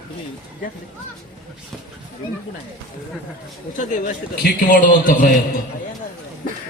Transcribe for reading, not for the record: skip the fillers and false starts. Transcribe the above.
Kick ಮಾಡುವಂತ ಪ್ರಯತ್ನ.